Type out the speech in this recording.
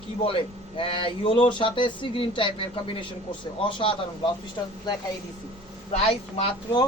কি বলে ইয়েলোর সাথে সি গ্রিন টাইপের কম্বিনেশন করছে, অসাধারণ। ব্লাউজ পিসটা দেখাই দিছি। প্রাইস মাত্র।